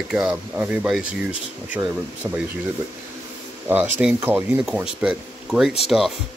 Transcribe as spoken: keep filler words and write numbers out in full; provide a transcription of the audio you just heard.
Like, uh, I don't know if anybody's used, I'm sure somebody's used it, but uh, stain called Unicorn Spit. Great stuff.